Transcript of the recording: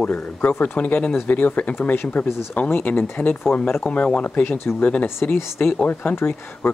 Grow 420 guide in this video for information purposes only and intended for medical marijuana patients who live in a city, state, or country where